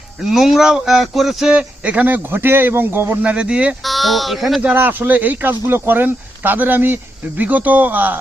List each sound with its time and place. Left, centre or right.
0.2 s speech: centre
1.5 s speech: right
3.2 s speech: centre
3.8 s speech: centre
4.7 s speech: right